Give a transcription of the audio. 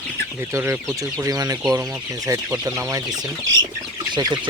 ভিতরে প্রচুর পরিমাণে গরম, আপনি সাইড পর্দা নামাই দিচ্ছেন, সেক্ষেত্রে।